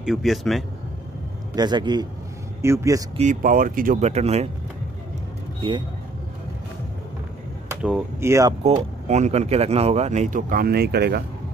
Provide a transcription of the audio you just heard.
UPS में। जैसा कि यूपीएस की पावर की जो बटन है ये, तो ये आपको ऑन करके रखना होगा, नहीं तो काम नहीं करेगा।